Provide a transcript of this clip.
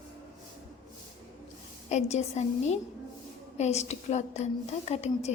Edges అన్నీ waste cloth అంతా cutting.